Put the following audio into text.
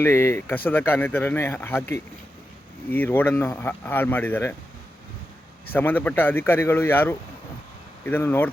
ಅಲ್ಲಿ ಕಸದ ಕಾನೆ ಥರನೇ ಹಾಕಿ ಈ ರೋಡನ್ನು ಹಾಳು ಮಾಡಿದ್ದಾರೆ. ಸಂಬಂಧಪಟ್ಟ ಅಧಿಕಾರಿಗಳು ಯಾರು ಇದನ್ನು.